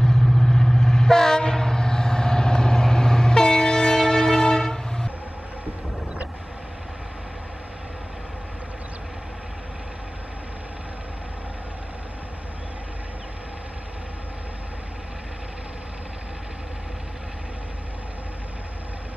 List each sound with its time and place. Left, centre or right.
0.0 s train: centre